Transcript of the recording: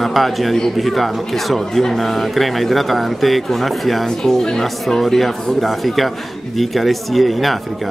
Una pagina di pubblicità, che so, di una crema idratante con a fianco una storia fotografica di carestie in Africa.